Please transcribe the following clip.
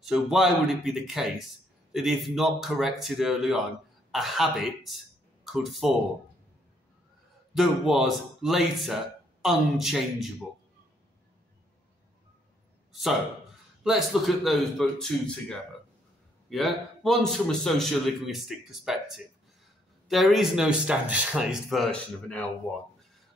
So why would it be the case that if not corrected early on, a habit could form that was later unchangeable? So let's look at those two together. Yeah, one's from a sociolinguistic perspective. There is no standardized version of an L1.